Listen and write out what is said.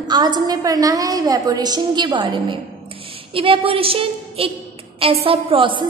आज हमने पढ़ना है इवेपोरेशन के बारे में। इवेपोरेशन एक ऐसा प्रोसेस।